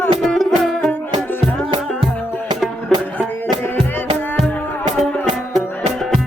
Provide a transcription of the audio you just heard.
দশা হইছে যে তেমন।